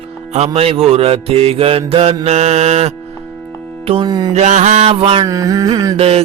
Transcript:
அமைவுற திகழ்ந்தன. துஞ்சா வண்டு.